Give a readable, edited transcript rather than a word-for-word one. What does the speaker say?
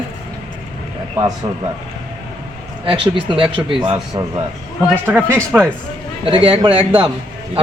5000। 100 piece নেবো, 100 piece. 5000। 50 টাকা fixed price. এটা কি একবার একদম?